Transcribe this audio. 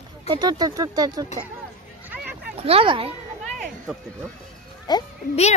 え、取って取って取って。来ない？撮ってるよ。え、ビル。